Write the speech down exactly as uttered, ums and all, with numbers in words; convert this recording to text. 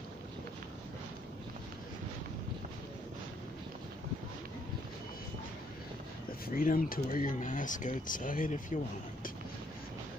The freedom to wear your mask outside if you want.